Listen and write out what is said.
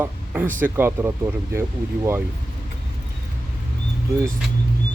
Секатора теж вдіваю. Тобто.